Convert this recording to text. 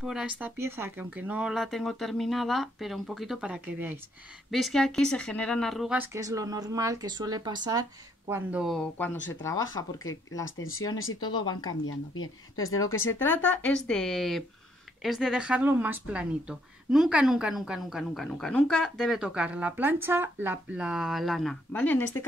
Por esta pieza, que aunque no la tengo terminada, pero un poquito para que veáis. Veis que aquí se generan arrugas, que es lo normal que suele pasar cuando se trabaja, porque las tensiones y todo van cambiando. Bien, entonces de lo que se trata es de dejarlo más planito. Nunca, nunca, nunca, nunca, nunca, nunca, nunca debe tocar la plancha la lana, ¿vale? En este